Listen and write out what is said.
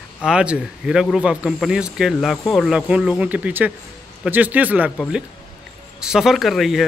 आज हीरा group of companies के लाखों और लाखों लोगों के पीछे 25-30 लाख पब्लिक सफ़र कर रही है।